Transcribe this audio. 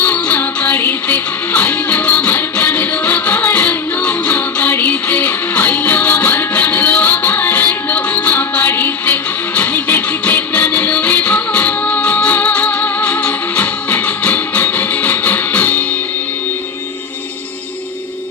উমা বাড়িতে। আইলো আমার প্রাণ লো আবার আইলো উমা বাড়িতে, আইলো আমার প্রাণ লো আবার আইলো উমা বাড়িতে। যাই দেখিতে প্রাণ লো এবার।